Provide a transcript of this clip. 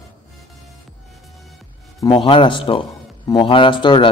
মহাৰাষ্ট্ৰ। মহাৰাষ্ট্ৰৰ।